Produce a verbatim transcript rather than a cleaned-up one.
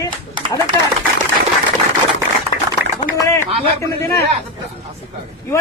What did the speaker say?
ಅದಕ್ಕೆ ಬಂಧುಗಳೇ, ಇವತ್ತಿನ ದಿನ.